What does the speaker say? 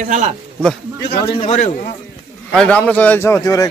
ल। अनि राम्रो छ अहिलेसम्म तिम्रो।